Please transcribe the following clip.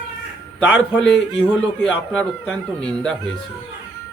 তার ফলে ইহলোকে আপনার অত্যন্ত নিন্দা হয়েছে।